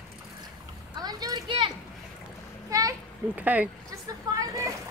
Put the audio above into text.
I'm gonna do it again. Okay? Okay. Just the farther.